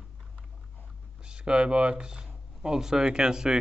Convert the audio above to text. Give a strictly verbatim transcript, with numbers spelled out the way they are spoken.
Skybox. Also you can switch.